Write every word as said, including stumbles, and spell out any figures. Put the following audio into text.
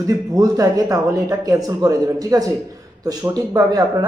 যদি ভুল থাকে তাহলে এটা ক্যান্সেল করে দেবেন, ঠিক আছে? তো সঠিকভাবে আপনারা।